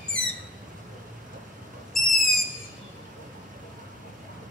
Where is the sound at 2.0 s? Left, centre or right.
Centre.